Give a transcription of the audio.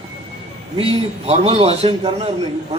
मी formal भाषण करणार नाही, पण.